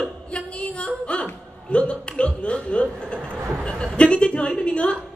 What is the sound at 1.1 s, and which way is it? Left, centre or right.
A woman's voice, left.